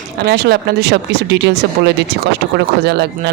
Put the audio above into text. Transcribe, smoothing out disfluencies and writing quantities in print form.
আমি আসলে আপনাদের সব কিছু ডিটেলসে বলে দিচ্ছি, কষ্ট করে খোঁজা লাগবে না।